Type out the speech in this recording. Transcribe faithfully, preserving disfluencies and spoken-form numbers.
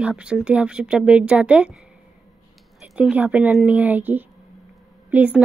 यहाँ पे चलते हैं, यहाँ पे चुपचाप बैठ जाते। I think यहाँ पे नन नहीं आएगी, प्लीज।